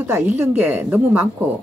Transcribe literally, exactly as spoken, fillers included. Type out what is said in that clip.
다 잃는 게 너무 많고.